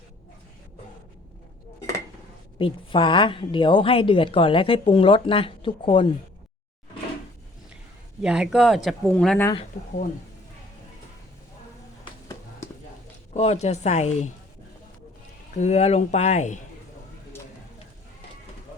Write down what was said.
ปิดฝาเดี๋ยวให้เดือดก่อนแล้วค่อยปรุงรสนะทุกคน ยายก็จะปรุงแล้วนะทุกคน ก็จะใส่ เกลือลงไป